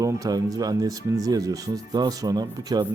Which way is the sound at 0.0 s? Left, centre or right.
Centre.